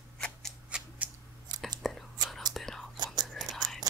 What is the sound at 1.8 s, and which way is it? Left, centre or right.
Whispering, centre.